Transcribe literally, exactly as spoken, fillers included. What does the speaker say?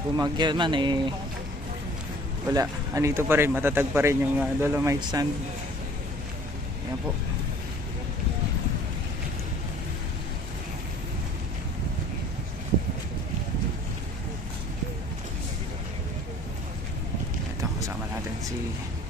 Bumagyo man eh, wala, andito pa rin, matatag pa rin yung uh, dolomite sand. Ayan po. Ito, kasama natin si